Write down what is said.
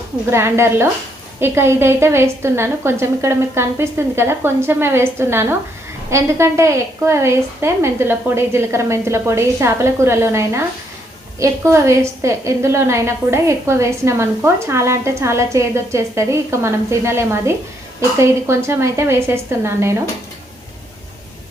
గ్రైండర్లో. ఇక ఇదైతే వేస్తున్నాను కొంచెం. ఇక్కడ మీకు కనిపిస్తుంది కదా, కొంచెమే వేస్తున్నాను. ఎందుకంటే ఎక్కువ వేస్తే మెంతుల పొడి, జీలకర్ర మెంతుల పొడి చేపల కూరలోనైనా ఎక్కువ వేస్తే, ఎందులోనైనా కూడా ఎక్కువ వేసినామనుకో చాలా అంటే చాలా చేదు వచ్చేస్తుంది, ఇక మనం తినలేము అది. ఇక ఇది కొంచెం అయితే వేసేస్తున్నాను నేను.